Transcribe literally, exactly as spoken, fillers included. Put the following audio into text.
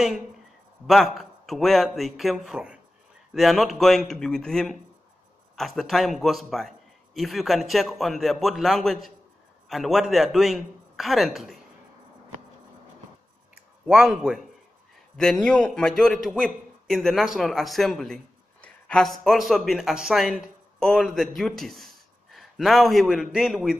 Back to where they came from. They are not going to be with him as the time goes by. If you can check on their body language and what they are doing currently. Wangwe, the new majority whip in the National Assembly, has also been assigned all the duties. Now he will deal with